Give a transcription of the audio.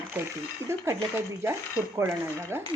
ಮಾಡ್ಕೊಳ್ತೀವಿ. ಇದು ಕಡಲೆಕಾಯಿ ಬೀಜ ಹುರ್ಕೊಳ್ಳೋಣ ಇವಾಗ.